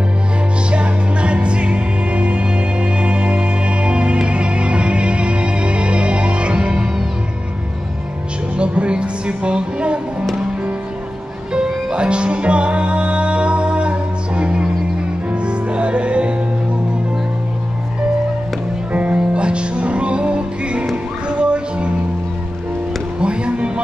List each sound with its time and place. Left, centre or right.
0.7 s music: right
8.5 s music: right
11.5 s music: right
18.9 s music: right
19.1 s music: right
23.2 s music: right